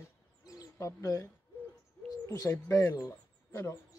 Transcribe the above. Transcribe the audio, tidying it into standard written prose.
Vabbè, tu sei bella, però.